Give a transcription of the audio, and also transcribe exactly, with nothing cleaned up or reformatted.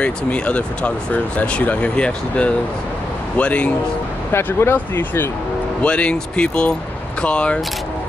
Great to meet other photographers that shoot out here. He actually does weddings. Patrick, what else do you shoot? Weddings, people, cars.